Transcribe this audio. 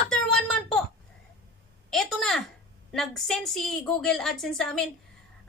After 1 month po, eto na, nag-send si Google AdSense sa amin.